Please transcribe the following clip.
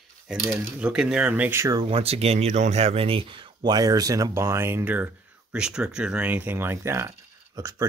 And then look in there and make sure, once again, you don't have any wires in a bind or restricted or anything like that. Looks pretty.